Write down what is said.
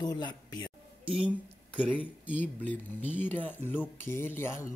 La piedra. Increíble, mira lo que ele ha.